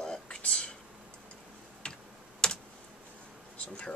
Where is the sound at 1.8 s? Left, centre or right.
Left.